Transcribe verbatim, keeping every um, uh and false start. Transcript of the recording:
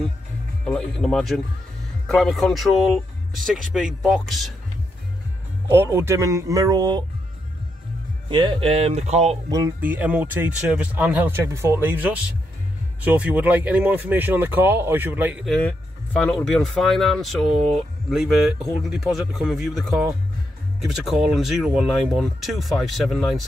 Like you can imagine. Climate control, six-speed box, auto dimming mirror. Yeah, um, the car will be M O T'd, serviced and health checked before it leaves us. So if you would like any more information on the car, or if you would like to find out it will be on finance or leave a holding deposit to come and view the car, give us a call on zero one nine one, two five seven nine.